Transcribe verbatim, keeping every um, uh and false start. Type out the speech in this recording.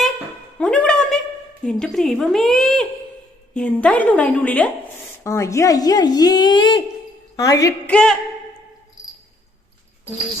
മോനും കൂടെ വന്നേ. എന്റെ ദൈവമേ, എന്തായിരുന്നു അതിന്റെ ഉള്ളില്? അയ്യേ അയ്യേ അയ്യേ, അഴുക്ക്.